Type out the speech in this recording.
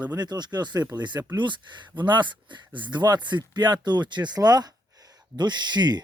Вони трошки осипалися. Плюс в нас з 25 числа дощі.